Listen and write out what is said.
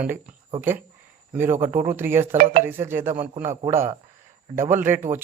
Okay, మీరు ఒక 2 to 3 years తర్వాత రీసేల్ చేద్దాం అనుకున్నా కూడా డబుల్ రేట్.